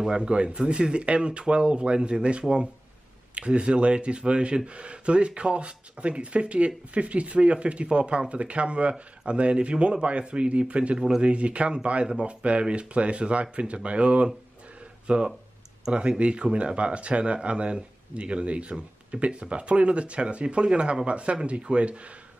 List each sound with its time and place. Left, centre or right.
0.2 s speech: right
14.8 s a sound: right
15.8 s speech: centre